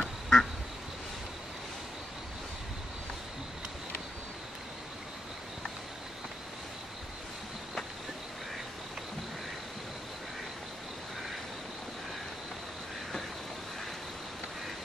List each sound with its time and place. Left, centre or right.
0.0 s quack: centre